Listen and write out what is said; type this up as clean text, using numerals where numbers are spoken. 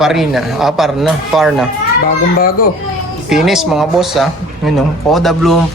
Parina. Ah, Parna. Parna. Bagong-bago. Finish mga boss ah. Yun oh. OW.